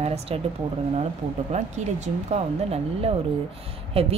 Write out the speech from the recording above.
வேறு ஸ்டட்டு போடுறதுனால போட்டுக்கலாம். கீழே ஜிம்கா வந்து நல்ல ஒரு ஹெவி.